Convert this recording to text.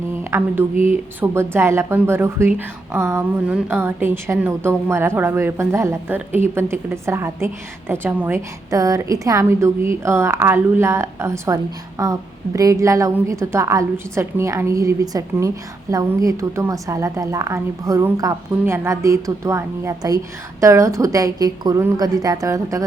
आणि आम्ही दोघी सोबत जायला पण बरं होईल म्हणून टेन्शन नव्हतं. मग मला थोडा वेळ पण झाला, तर ही पण तिकडेच राहते त्याच्यामुळे. तर इथे आम्ही दोघी आलूला, सॉरी, ब्रेडला लावून घेत होतो आलूची चटणी आणि हिरवी चटणी लावून घेत होतो मसाला त्याला आणि भरून कापून यांना देत होतो. आणि याताई तळत होत्या एक एक करून, कधी त्या तळत होत्या.